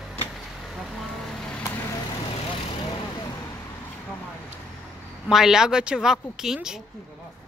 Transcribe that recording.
Mai leagă ceva cu chingi?